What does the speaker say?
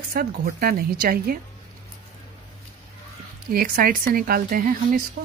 एक साथ घोटना नहीं चाहिए। एक साइड से निकालते हैं हम इसको।